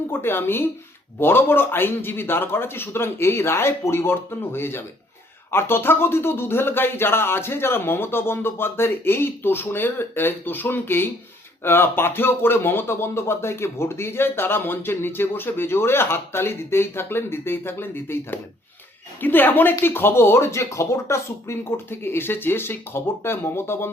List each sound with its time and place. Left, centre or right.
0.1 s speech: left